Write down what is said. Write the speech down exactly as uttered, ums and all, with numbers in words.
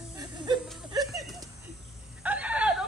I don't.